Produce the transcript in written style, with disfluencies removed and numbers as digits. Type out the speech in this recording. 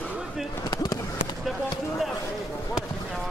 With it. Step off to the left.